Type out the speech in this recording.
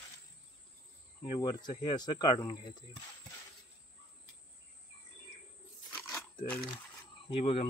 हे वरचं हे असं काढून घ्यायचं आहे. तर हे बघा.